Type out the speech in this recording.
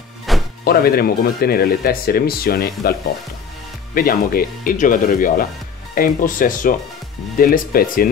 Ora vedremo come ottenere le tessere missione dal porto. Vediamo che il giocatore viola è in possesso delle spezie.